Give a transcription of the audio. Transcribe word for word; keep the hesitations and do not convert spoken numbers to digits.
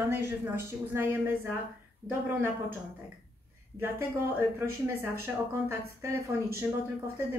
Żywności uznajemy za dobrą na początek. Dlatego prosimy zawsze o kontakt telefoniczny, bo tylko wtedy